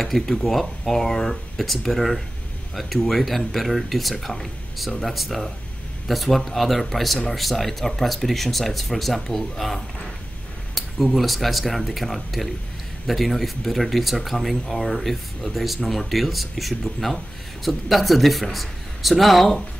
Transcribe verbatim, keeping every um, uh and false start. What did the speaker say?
Likely to go up, or it's better uh, to wait and better deals are coming. So that's the that's what other price alert sites or price prediction sites, for example, uh, Google Skyscanner, they cannot tell you that, you know, if better deals are coming or if uh, there is no more deals, you should book now. So that's the difference. So now